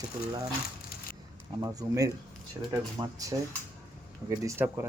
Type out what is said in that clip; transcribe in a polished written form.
করলাম। আমার রুমের ছেলেটা ঘুমাচ্ছে, ওকে ডিস্টার্ব করা।